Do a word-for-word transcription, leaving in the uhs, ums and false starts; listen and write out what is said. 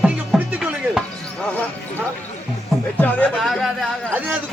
நீங்க பிடித்துக் கொள்ளுங்கள். ஆஹா. வச்சாதே. அது அது.